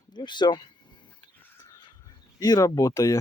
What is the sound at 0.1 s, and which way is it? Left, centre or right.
Speech, left.